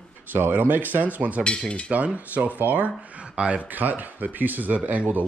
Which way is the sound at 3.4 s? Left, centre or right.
Right.